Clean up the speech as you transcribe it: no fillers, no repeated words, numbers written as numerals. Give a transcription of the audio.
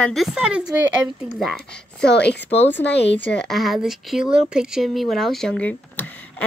And this side is where everything's at. So, expose Niasia. I have this cute little picture of me when I was younger.